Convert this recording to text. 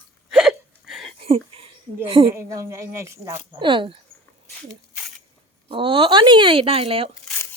เดี๋ยวไอ้น้องไอ้นายสดับ เอออ๋ออ๋อนี่ไงได้แล้ว